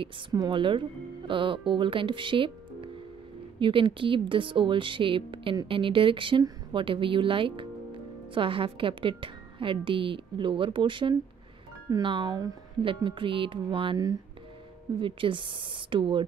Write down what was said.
Smaller oval kind of shape. You can keep this oval shape in any direction, whatever you like. So I have kept it at the lower portion. Now let me create one which is towards.